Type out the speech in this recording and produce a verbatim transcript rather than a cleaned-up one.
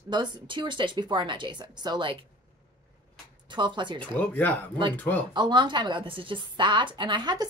Those two were stitched before I met Jason. So like twelve plus years ago. twelve? Yeah, more than twelve. Like, A long time ago. This is just sat, and I had this